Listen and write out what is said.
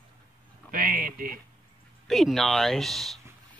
Bandit. Be nice.